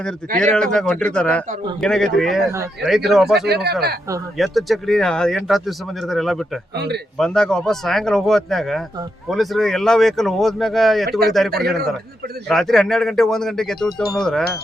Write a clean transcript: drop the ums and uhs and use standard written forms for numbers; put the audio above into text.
ತೇರ್ ಎಳದ್ಮ್ಯಾಗ ಹೊಂಟಿರ್ತಾರ. ಏನಾಗೈತ್ರಿ, ರೈತರು ವಾಪಸ್ ಊರ್ ಹೋಗ್ತಾರ. ಎತ್ತು ಚಕ್ಡಿ 8-10 ದಿವಸ ಬಂದಿರ್ತಾರ ಎಲ್ಲ ಬಿಟ್ಟು. ಬಂದಾಗ ವಾಪಸ್ ಸಾಯಂಕಾಲ ಹೋಗೋ ಹೊತ್ನ್ಯಾಗ ಪೊಲೀಸರು ಎಲ್ಲಾ ವೆಹಿಕಲ್ ಹೋದ್ಮ್ಯಾಗ ಎತ್ತುಗಳಿಗೆ ದಾರಿ ಕೊಡ್ತೀರಿ ಅಂತಾರ. ರಾತ್ರಿ 12 ಗಂಟೆ 1 ಗಂಟೆಗೆ ಎತ್ತುಗಳು ತಗೊಂಡ್ ಹೋದ್ರ.